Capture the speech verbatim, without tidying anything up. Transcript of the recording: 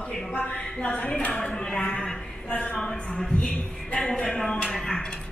เขตบอกว่าเราจะไม่มาวันธรรมดา เราจะมาวันเสาร์อาทิตย์และคงจะนอนนะคะ